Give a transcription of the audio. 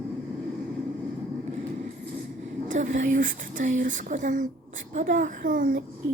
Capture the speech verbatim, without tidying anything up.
Dobra, już tutaj rozkładam spadochron i